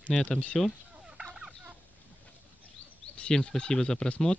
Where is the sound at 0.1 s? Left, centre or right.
Centre.